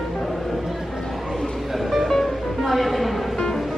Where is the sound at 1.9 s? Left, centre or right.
Centre.